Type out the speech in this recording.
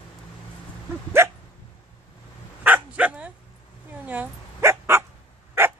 Idziemy? Niunia.